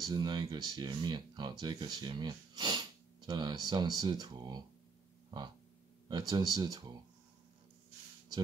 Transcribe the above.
是那一个斜面啊，这个斜面，再来上视图啊，正视图。这。